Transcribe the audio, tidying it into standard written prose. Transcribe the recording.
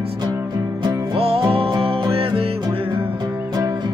Fall where they will.